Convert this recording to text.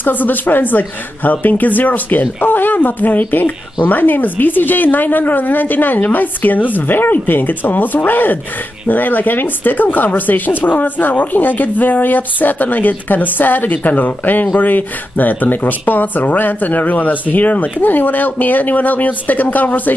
Discuss with his friends, like, how pink is your skin? Oh, I am not very pink. Well, my name is BCJ999, and my skin is very pink. It's almost red. And I like having stickum conversations, but when it's not working, I get very upset, and I get kind of sad, I get kind of angry, and I have to make a response and a rant, and everyone has to hear. I'm like, can anyone help me? Anyone help me with stickum conversation?